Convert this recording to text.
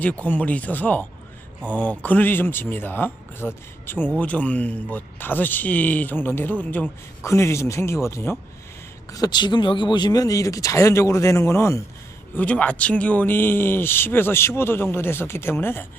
집 건물이 있어서 그늘이 좀 집니다. 그래서 지금 오전 뭐 5시 정도인데도 좀 그늘이 좀 생기거든요. 그래서 지금 여기 보시면 이렇게 자연적으로 되는 거는 요즘 아침 기온이 10에서 15도 정도 됐었기 때문에.